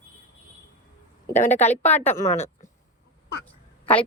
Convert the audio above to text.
ഇതവന്റെ കളിപ്പാട്ടമാണ്. കളി.